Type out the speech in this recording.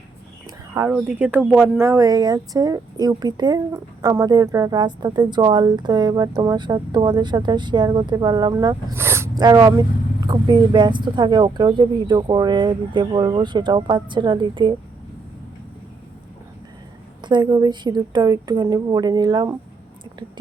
আর ওদিকে তো বন্যা হয়ে গেছে ইউপিতে, আমাদের রাস্তাতে জল। তো এবার তোমাদের সাথে শেয়ার করতে পারলাম না। আর অমিত খুব ব্যস্ত থাকে, ওকেও যে ভিডিও করে দিতে বলবো সেটাও পাচ্ছে না দিতে। তো দেখো আমি সিঁদুরটাও একটুখানি পরে নিলাম একটা।